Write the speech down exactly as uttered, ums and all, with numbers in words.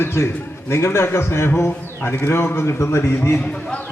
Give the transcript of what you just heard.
വെച്ച് നിങ്ങളുടെയൊക്കെ സ്നേഹവും അനുഗ്രഹവും ഒക്കെ കിട്ടുന്ന രീതിയിൽ.